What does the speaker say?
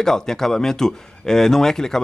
Legal, tem acabamento, não é aquele acabamento.